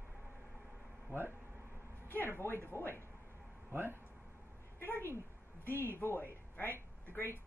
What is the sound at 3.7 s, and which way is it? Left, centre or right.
Speech, right.